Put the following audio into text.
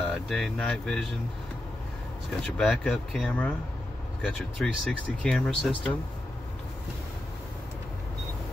Day and night vision. It's got your backup camera. It's got your 360 camera system.